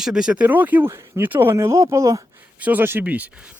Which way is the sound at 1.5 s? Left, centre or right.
Right.